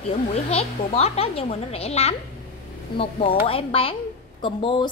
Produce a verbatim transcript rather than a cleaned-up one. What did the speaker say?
Kiểu mũi hét của Boss đó, nhưng mà nó rẻ lắm. Một bộ em bán combo.